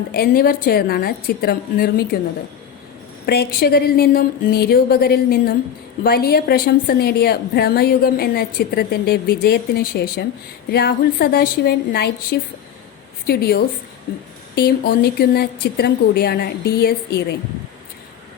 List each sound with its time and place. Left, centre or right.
0.1 s a woman's voice: left
3.2 s a woman's voice: left